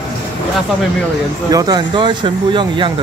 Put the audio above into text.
它上面没有颜色。有的人都会全部用一样的。